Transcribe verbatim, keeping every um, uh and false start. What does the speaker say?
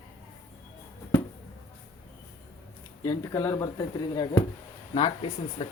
ಎಂಟು ಕಲರ್ ಬರ್ತೈತ್ರಿ ಇದ್ರಾಗ, ನಾಲ್ಕು ಪೀಸಿನ ಸೆಟ್.